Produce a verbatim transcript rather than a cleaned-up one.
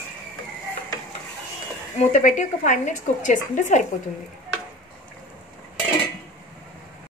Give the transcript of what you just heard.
మూత పెట్టి ఒక five minutes cook చేసుకుంటే సరిపోతుంది.